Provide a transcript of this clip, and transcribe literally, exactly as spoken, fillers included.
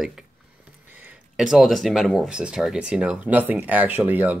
Like, it's all just the Metamorphosis targets, you know? Nothing actually um,